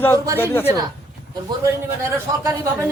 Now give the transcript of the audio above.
তোর বাড়ি নিবে না, তোর বাড়ি নিবে না, এরা সরকারি ভাবে।